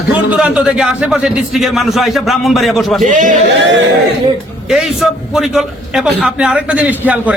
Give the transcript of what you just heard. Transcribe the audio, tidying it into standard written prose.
দূর দূরান্ত থেকে আশেপাশের ডিস্ট্রিক্টের মানুষ এসে ব্রাহ্মণবাড়িয়া বসবাস করছে। এইসব এবং আপনি আরেকটা জিনিস খেয়াল করেন।